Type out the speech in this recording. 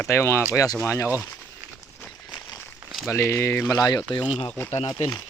Tayo mga kuya, samahan niyo ako. Bali malayo to yung hakutan natin.